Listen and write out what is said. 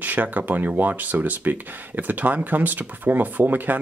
Checkup on your watch, so to speak. If the time comes to perform a full mechanical